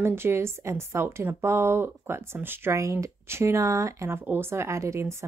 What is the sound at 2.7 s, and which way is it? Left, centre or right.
Speech, right.